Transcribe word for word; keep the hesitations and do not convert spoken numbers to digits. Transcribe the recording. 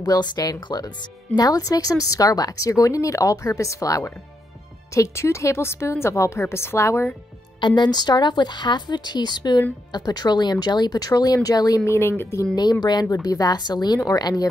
Will stain clothes. Now let's make some scar wax. You're going to need all-purpose flour. Take two tablespoons of all-purpose flour, and then start off with half of a teaspoon of petroleum jelly. Petroleum jelly meaning the name brand would be Vaseline or any of